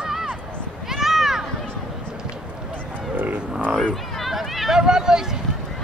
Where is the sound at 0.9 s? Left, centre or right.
Centre.